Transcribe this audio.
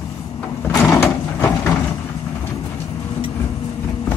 (no speech)